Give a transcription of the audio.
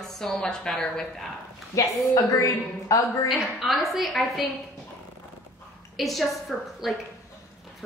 So much better with that. Yes, agreed. Agreed. And honestly, I think it's just for like.